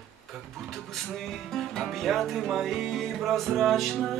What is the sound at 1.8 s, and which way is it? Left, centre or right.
Music, centre.